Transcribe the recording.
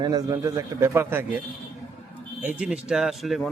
ম্যানেজমেন্টের যে একটা ব্যাপার থাকে, এই জিনিসটা আসলে।